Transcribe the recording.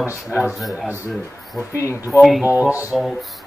As is. We're feeding 12 volts.